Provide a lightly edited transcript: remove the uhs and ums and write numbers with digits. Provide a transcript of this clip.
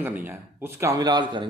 नहीं है, उसका हम इलाज करेंगे।